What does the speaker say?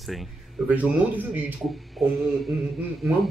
Sim. Eu vejo o mundo jurídico como um